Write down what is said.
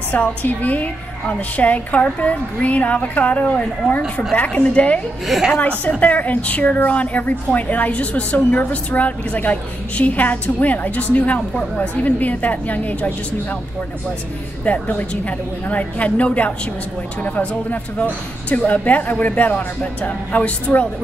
Style TV on the shag carpet, green avocado and orange from back in the day. Yeah. And I sit there and cheered her on every point, and I just was so nervous throughout it because she had to win. I just knew how important it was. Even being at that young age, I just knew how important it was that Billie Jean had to win, and I had no doubt she was going to. And if I was old enough to vote, to bet, I would have bet on her. But I was thrilled.